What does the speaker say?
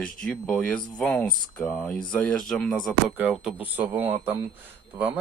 Jeździ, bo jest wąska i zajeżdżam na zatokę autobusową, a tam 2